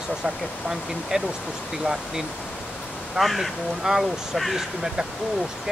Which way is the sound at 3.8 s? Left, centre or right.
Centre.